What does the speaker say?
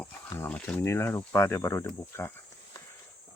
Ha, macam inilah rupa dia baru dibuka.